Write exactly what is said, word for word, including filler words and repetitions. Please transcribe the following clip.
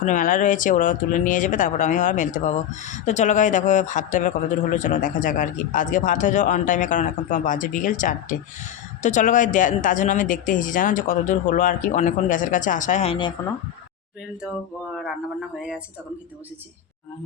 মেলা রয়েছে, ওরাও তুলে নিয়ে যাবে, তারপর আমি আবার মেলতে পাবো। তো চলো গাই, দেখো ভাতটা এবার কত দূর হলো, চলো দেখা যাক আর কি। আজকে ভাত হয়ে যাবে অন টাইমে, কারণ এখন তোমার বাজে বিকেল চারটে। তো চলো গাই, তার জন্য আমি দেখতে এসেছি জানো যে কত দূর হলো আর কি। অনেকক্ষণ গ্যাসের কাছে আসাই হয়নি এখনও। তো রান্নাবান্না হয়ে গেছে, তখন খেতে বসেছি।